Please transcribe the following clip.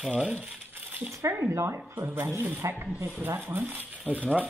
All right. It's very light for a ration pack compared to that one. Open her up.